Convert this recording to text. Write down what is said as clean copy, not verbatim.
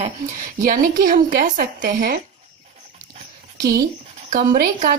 यानी कि हम कह सकते हैं कि कमरे का